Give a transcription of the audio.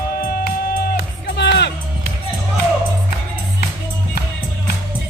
Come on!